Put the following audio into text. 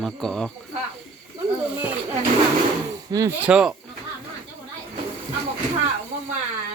มะกอก มันบ่แม่นอัน โชค เอาหมกข้าวมา